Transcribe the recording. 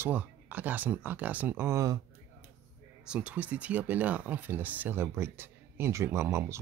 Swear, I got some Twisted Tea up in there. I'm finna celebrate and drink my mama's.